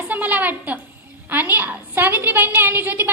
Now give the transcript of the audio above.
असं मला वाटतं. आणि सावित्रीबाईंनी आणि ज्योतिबा.